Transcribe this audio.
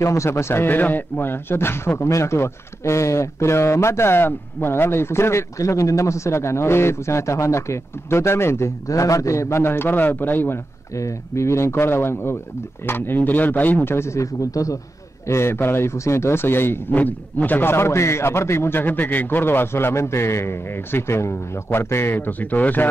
Vamos a pasar, pero... Bueno, yo tampoco, menos que vos. Pero Mata, bueno, darle difusión, que es lo que intentamos hacer acá, ¿no? Darle difusión a estas bandas que... Totalmente, totalmente. Aparte, bandas de Córdoba, por ahí, bueno, vivir en Córdoba o en el interior del país muchas veces es dificultoso para la difusión y todo eso, y hay muchas cosas buenas. Aparte hay mucha gente que en Córdoba solamente existen los cuartetos y todo eso.